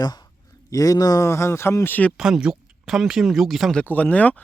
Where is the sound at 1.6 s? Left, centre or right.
Left.